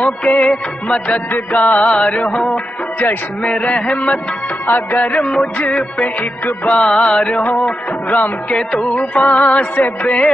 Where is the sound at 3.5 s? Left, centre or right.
Centre.